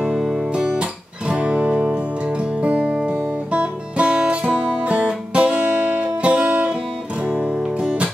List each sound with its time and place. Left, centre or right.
0.0 s music: centre